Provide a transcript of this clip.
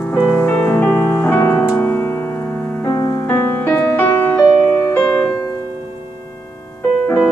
(no speech)